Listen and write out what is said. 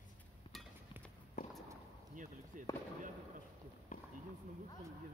Нет, Алексей, для тебя как раз таки единственным выходом.